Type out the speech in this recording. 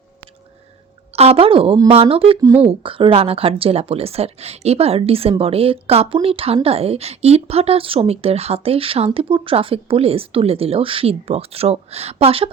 আবারও মানবিক মুখ রানাঘাট জেলা পুলিশের। এবার ডিসেম্বরে কাঁপুনি ঠান্ডায় ইটভাটার শ্রমিকদের হাতে শান্তিপুর ট্রাফিক পুলিশ তুলে দিল শীতবস্ত্র। পাশাপাশি।